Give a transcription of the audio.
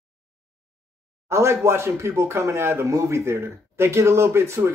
I like watching people coming out of the movie theater. They get a little bit too